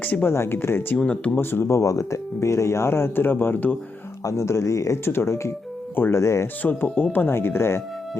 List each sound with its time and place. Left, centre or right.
0.0 s speech: left
0.3 s speech: left
0.9 s speech: centre
1.4 s speech: left
1.7 s speech: left
4.2 s speech: left
5.0 s speech: left
6.6 s speech: left
7.3 s speech: left